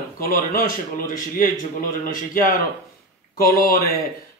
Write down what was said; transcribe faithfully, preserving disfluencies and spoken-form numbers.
Colore noce, colore ciliegio, colore noce chiaro, colore